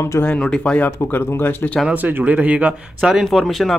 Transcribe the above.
जो है नोटिफाई आपको कर दूंगा, इसलिए चैनल से जुड़े रहिएगा। सारे इन्फॉर्मेशन।